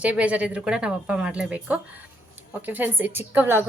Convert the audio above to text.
ಎಷ್ಟೇ ಬೇಜಾರಿದ್ರು ಕೂಡ ನಾವು ಹಬ್ಬ ಮಾಡಲೇಬೇಕು. ಓಕೆ ಫ್ರೆಂಡ್ಸ್, ಈ ಚಿಕ್ಕ ವ್ಲಾಗು.